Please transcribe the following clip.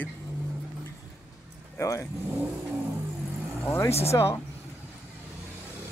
Et ouais. À mon avis, c'est ça. Hein.